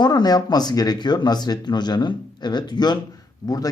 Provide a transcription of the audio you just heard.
Sonra ne yapması gerekiyor Nasrettin Hoca'nın? Evet, yön burada.